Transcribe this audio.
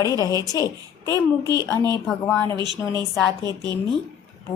રહે છે તે મૂકી અને ભગવાન વિષ્ણુની સાથે તેમની.